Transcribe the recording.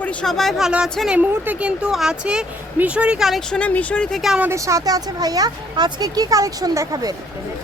করি সবাই ভালো আছেন। এই মুহূর্তে কিন্তু আছে মিশরি কালেকশনে। মিশরি থেকে আমাদের সাথে আছে ভাইয়া। আজকে কি কালেকশন দেখাবেন?